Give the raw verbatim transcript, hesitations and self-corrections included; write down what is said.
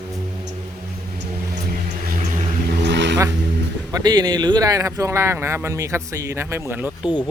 มา บัดดี้นี่รื้อได้นะครับช่วงล่างนะครับ มันมีคัสซีนะ ไม่เหมือนรถตู้